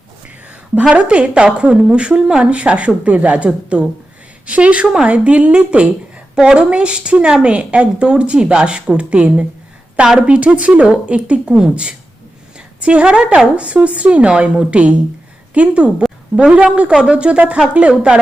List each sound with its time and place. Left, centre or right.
0.9 s a woman's voice: right